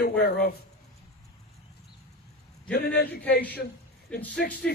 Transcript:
Aware of. Get an education. In 60